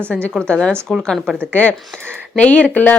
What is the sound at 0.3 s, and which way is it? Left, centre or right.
Speech, centre.